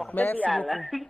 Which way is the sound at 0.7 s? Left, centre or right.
Centre.